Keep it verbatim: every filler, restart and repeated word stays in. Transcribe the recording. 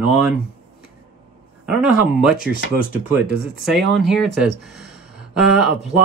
On. I don't know how much you're supposed to put. Does it say on here? It says, uh, apply.